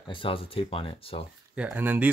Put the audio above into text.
It still has the tape on it, so. Yeah, and then these.